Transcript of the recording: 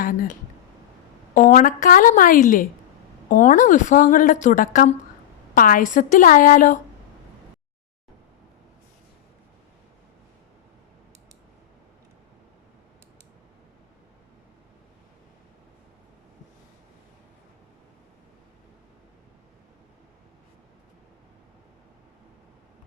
Channel. ഓണക്കാലമായില്ലേ? ഓണവിഭവങ്ങളുടെ തുടക്കം പായസത്തിലായാലോ?